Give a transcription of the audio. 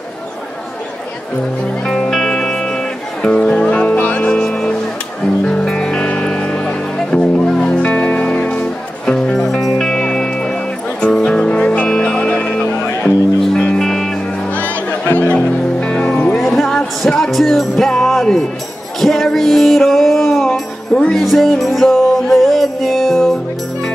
When I talked about it, carried on, reasons only knew.